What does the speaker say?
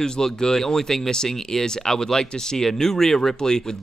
Look good. The only thing missing is I would like to see a new Rhea Ripley with